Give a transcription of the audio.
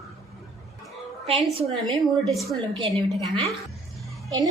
Pan சூடாமே 3 teaspoon அளவுக்கு எண்ணெய் விட்டுக்காங்க. எண்ணெய்.